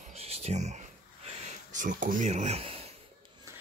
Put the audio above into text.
Систему свакуумируем.